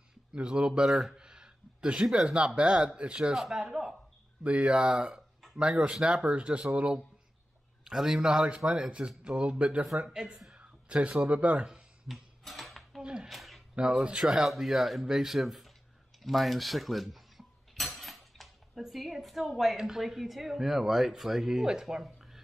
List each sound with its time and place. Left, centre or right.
0.3 s speech: centre
1.1 s a sound: centre
2.1 s speech: centre
4.4 s speech: centre
6.2 s speech: right
12.1 s cutlery: centre
13.0 s a sound: centre
13.3 s a sound: centre
13.7 s speech: centre
14.2 s speech: centre